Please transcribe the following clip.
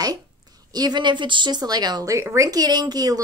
Even if it's just like a rinky-dinky